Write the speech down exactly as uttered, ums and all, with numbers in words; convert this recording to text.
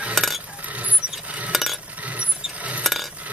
(no speech)